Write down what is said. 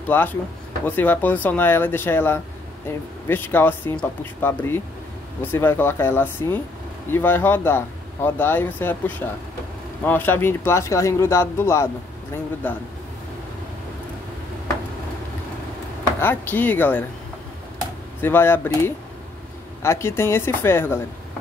Plástico, você vai posicionar ela e deixar ela em vertical assim para puxar, para abrir. Você vai colocar ela assim e vai rodar, rodar e você vai puxar. Uma chavinha de plástico, ela vem grudada do lado, vem grudada. Aqui, galera, você vai abrir. Aqui tem esse ferro, galera.